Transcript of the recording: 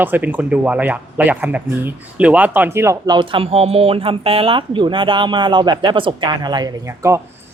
เราเคยเป็นคนดูอะเราอยากทำแบบนี้ หรือว่าตอนที่เราทำฮอร์โมนทำแปลรักอยู่นาดาวมาเราแบบได้ประสบการณ์อะไรอะไรเงี้ยก็